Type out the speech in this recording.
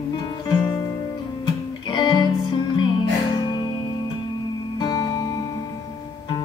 Get to me.